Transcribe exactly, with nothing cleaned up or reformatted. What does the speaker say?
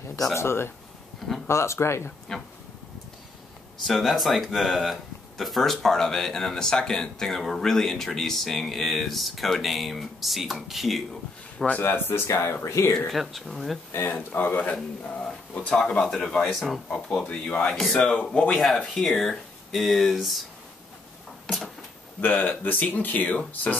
Yeah, absolutely. So, mm-hmm. Oh, that's great. Yeah. Yep. So that's like the the first part of it, and then the second thing that we're really introducing is codename Seat and Queue. Right. So that's this guy over here. Okay, that's over here. And I'll go ahead and uh, we'll talk about the device, and I'll, I'll pull up the U I here. So what we have here is the, the seat and queue. So